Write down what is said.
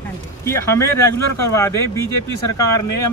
कि हमें रेगुलर करवा दें। बीजेपी सरकार ने।